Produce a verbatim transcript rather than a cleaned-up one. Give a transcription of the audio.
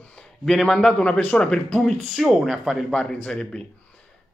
Viene mandata una persona per punizione a fare il V A R in Serie B.